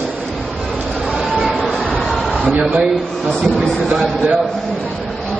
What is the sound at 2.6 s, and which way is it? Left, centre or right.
Speech, centre.